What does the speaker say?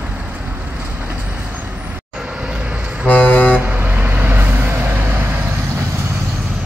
(no speech)